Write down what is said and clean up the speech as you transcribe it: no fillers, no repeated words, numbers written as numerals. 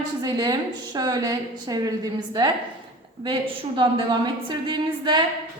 Çizelim. Şöyle çevrildiğimizde ve şuradan devam ettirdiğimizde.